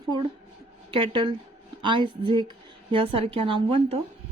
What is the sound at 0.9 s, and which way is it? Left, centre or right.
A woman's voice, right.